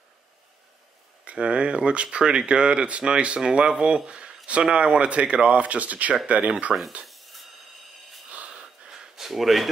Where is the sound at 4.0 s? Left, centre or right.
Right.